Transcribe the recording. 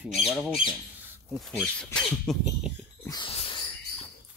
Enfim, agora voltamos. Com força.